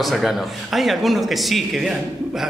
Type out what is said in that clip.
Acá no. Hay algunos que sí, que